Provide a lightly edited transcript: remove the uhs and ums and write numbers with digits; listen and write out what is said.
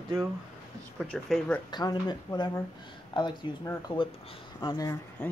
Do is put your favorite condiment, whatever. I like to use Miracle Whip on there.